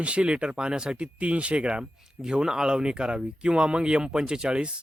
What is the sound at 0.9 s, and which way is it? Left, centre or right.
Speech, right.